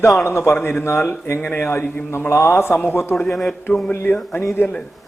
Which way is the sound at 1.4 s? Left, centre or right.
Left.